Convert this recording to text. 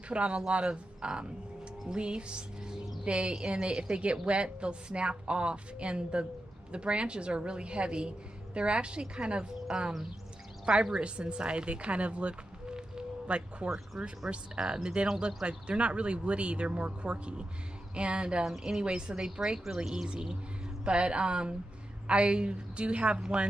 Put on a lot of leaves, if they get wet, they'll snap off, and the branches are really heavy. They're actually kind of fibrous inside. They kind of look like cork, or they don't look like, they're not really woody, they're more corky. And anyway, so they break really easy. But I do have one.